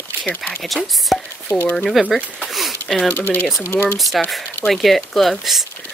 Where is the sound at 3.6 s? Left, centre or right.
Left.